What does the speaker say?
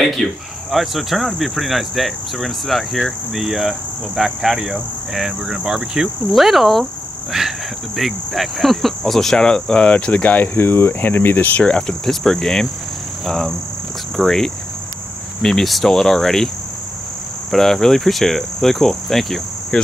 Thank you. All right, so it turned out to be a pretty nice day. So we're gonna sit out here in the little back patio and we're gonna barbecue. Little? The big back patio. Also, shout out to the guy who handed me this shirt after the Pittsburgh game. Looks great. Mimi stole it already. But I really appreciate it. Really cool. Thank you. Here's